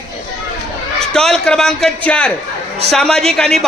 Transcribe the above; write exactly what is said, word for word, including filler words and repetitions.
Stall क्रमांक चार, सामाजिक आणि.